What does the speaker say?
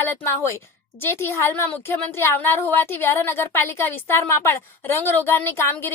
હાલતમાં હોય, જેથી હાલમાં મુખ્યમંત્રી આવનાર હોવાથી વ્યારા નગરપાલિકા વિસ્તારમાં પણ રંગરોગાનની કામગીરી.